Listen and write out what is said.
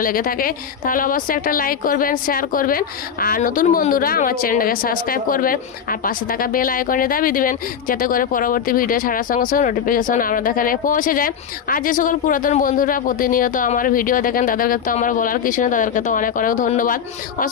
লেগে থাকে তাহলে অবশ্যই একটা লাইক করবেন, শেয়ার করবেন, আর নতুন বন্ধুরা আমার চ্যানেলটাকে সাবস্ক্রাইব করবেন আর পাশে থাকা বেল আইকনে দাবি দিবেন, যাতে করে পরবর্তী ভিডিও ছাড়ার সঙ্গে সঙ্গে নোটিফিকেশন আপনাদের এখানে পৌঁছে যায়। আর যে সকল পুরাতন বন্ধুরা প্রতিনিয়ত আমার ভিডিও দেখেন তাদেরকে তো আমার বলার কিছু নেই, তাদেরকে তো অনেক অনেক ধন্যবাদ।